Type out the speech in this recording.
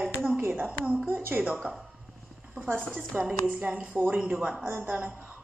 നമുക്ക് എഴുതാം. അപ്പോൾ നമുക്ക് ചെയ്ത് നോക്കാം. അപ്പോൾ ഫസ്റ്റ് സ്ക്വയറിന്റെ കേസിലാണെങ്കിൽ 4 ഇൻറ്റു 1 അതെന്താണ്?